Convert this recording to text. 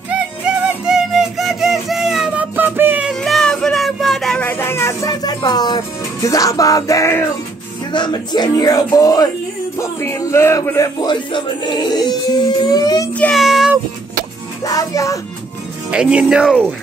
Couldn't give it to me 'cause you see I'm a puppy in love and I want everything I'm searching for. 'Cause I bow down, 'cause I'm a 10-year-old boy, puppy in love with that boy, I'm an angel. Love ya. And you know,